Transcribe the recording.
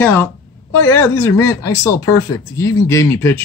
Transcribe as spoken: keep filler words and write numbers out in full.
Account. Oh yeah, these are mint. I sell perfect. He even gave me pictures.